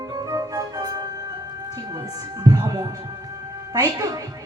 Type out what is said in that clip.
ঠিক বলেছে, ভ্রমর, তাই তো?